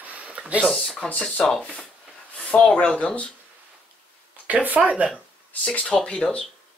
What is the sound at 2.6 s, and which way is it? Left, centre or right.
Speech, left.